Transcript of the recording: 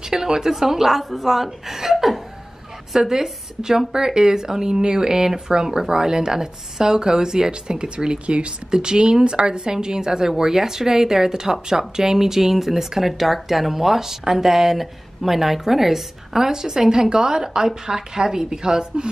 Chilling with the sunglasses on. So this jumper is only new in from River Island and it's so cozy. I just think it's really cute. The jeans are the same jeans as I wore yesterday. They're the Topshop Jamie jeans in this kind of dark denim wash, and then my Nike runners. And I was just saying, thank God I pack heavy because